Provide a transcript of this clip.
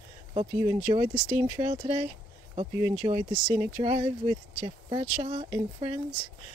Hope you enjoyed the steam trail today. Hope you enjoyed the scenic drive with Jeff Bradshaw and friends.